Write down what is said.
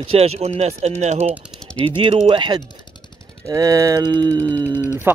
التجؤوا الناس انه يديروا واحد.